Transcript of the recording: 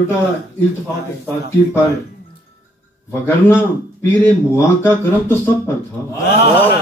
लुटा इल्तिफात साकी पर, वगरना पीरे मुआ का करम तो सब पर था।